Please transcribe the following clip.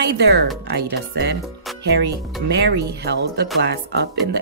Neither, Aida said. Mary held the glass up in the